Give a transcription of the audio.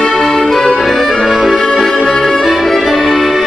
(no speech)